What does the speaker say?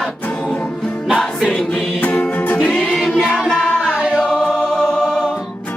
Nasengi kimia na yo.